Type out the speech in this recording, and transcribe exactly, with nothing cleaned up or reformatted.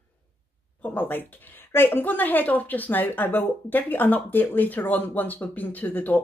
What am I like? Right, I'm going to head off just now. I will give you an update later on once we've been to the doctor.